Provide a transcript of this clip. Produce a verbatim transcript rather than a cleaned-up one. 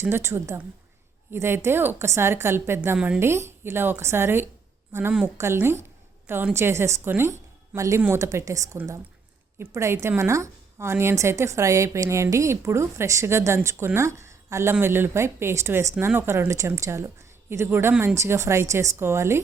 వచ్చిందో చూద్దాం. ఇదైతే ఒకసారి కలిపేద్దామండి. ఇలా ఒకసారి మనం ముక్కల్ని టర్న్ చేసేసుకొని మళ్ళీ మూత పెట్టేసుకుందాం. ఇప్పుడైతే మన ఆనియన్స్ అయితే ఫ్రై అయిపోయినాయండి. ఇప్పుడు ఫ్రెష్గా దంచుకున్న అల్లం వెల్లుల్లిపాయ పేస్ట్ వేస్తున్నాను, ఒక రెండు చెంచాలు. ఇది కూడా మంచిగా ఫ్రై చేసుకోవాలి.